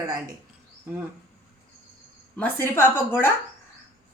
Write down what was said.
అండి. మా సిరిపాపకు కూడా.